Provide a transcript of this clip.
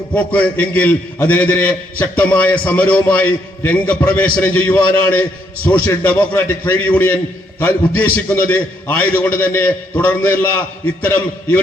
പോക്ക് എങ്കിൽ അതിനെതിരെ ശക്തമായ സമരവുമായി രംഗപ്രവേശനം ചെയ്യുവാനാണ് social democratic trade union ഉദ്ദേശിക്കുന്നത്. ആയതുകൊണ്ട് തന്നെ തുടർന്നുള്ള ഇത്തരം.